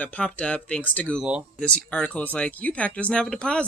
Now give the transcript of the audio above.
That popped up thanks to Google. This article was like, UPAC doesn't have a deposit.